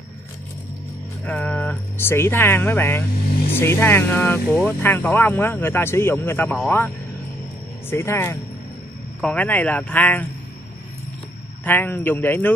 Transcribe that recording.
Xỉ than mấy bạn, xỉ than của than tổ ong á, người ta sử dụng người ta bỏ xỉ than. Còn cái này là than, than dùng để nướng.